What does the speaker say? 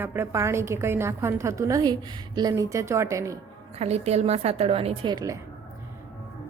આપણે પાણી કે કંઈ નાખવાનું થતું નહીં, એટલે નીચે ચોટે નહીં, ખાલી તેલમાં સાતળવાની છે એટલે.